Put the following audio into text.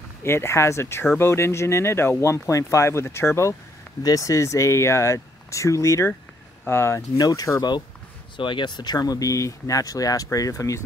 It has a turboed engine in it, a 1.5 with a turbo. This is a 2-liter, no turbo. So I guess the term would be naturally aspirated if I'm using